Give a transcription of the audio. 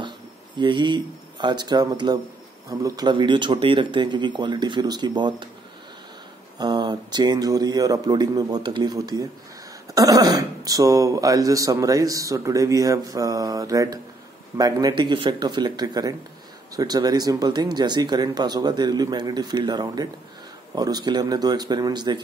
यही आज का, मतलब हम लोग थोड़ा वीडियो छोटे ही रखते हैं क्योंकि क्वालिटी फिर उसकी बहुत चेंज हो रही है और अपलोडिंग में बहुत तकलीफ होती है। So I will just summarize. So today we have read magnetic effect of electric current. So it's a very simple thing, जैसे ही करंट पास होगा there will be magnetic field around it, और उसके लिए हमने दो एक्सपेरिमेंट्स देखे।